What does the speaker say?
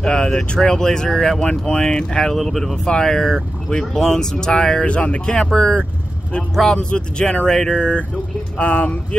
The Trailblazer at one point had a little bit of a fire. We've blown some tires on the camper. The problems with the generator.